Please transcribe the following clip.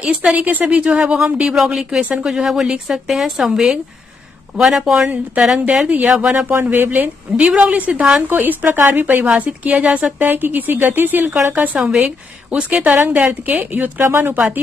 इस तरीके से भी जो है वो हम de Broglie equation को जो है वो लिख सकते हैं, संवेग 1 अपॉन तरंग दैर्ध्य या 1 upon wavelength. De Broglie सिद्धांत को इस प्रकार भी परिभाषित किया जा सकता है कि किसी गतिशील कण का संवेग उसके तरंग दैर्ध्य के व्युत्क्रमानुपाती।